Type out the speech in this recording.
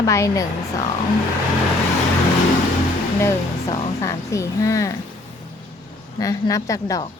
ใบหนึ่งสอง หนึ่งสองสามสี่ห้า นะ นับจากดอก